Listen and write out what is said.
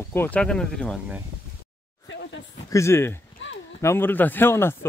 없고 작은 애들이 많네. 그지? 나무를 다 세워놨어.